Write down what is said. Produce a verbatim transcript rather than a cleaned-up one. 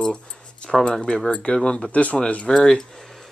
It's probably not gonna be a very good one, but this one is very